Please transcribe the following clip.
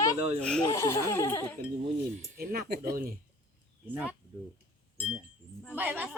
Bedo yang mu cinang yang kita ni munyin. Enak do ni. Inap do. Ini.